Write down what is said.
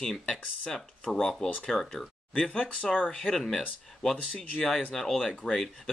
Team except for Rockwell's character. The effects are hit and miss. While the CGI is not all that great, the